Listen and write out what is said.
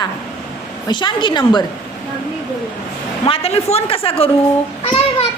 मग सांग की नंबर. मग आता मी फोन कसा करू?